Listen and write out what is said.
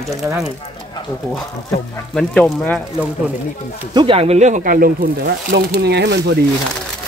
จนกระทั่งโอ้โห มันจมฮะลงทุน ทุกอย่างเป็นเรื่องของการลงทุนแต่ว่าลงทุนยังไงให้มันพอดีครับ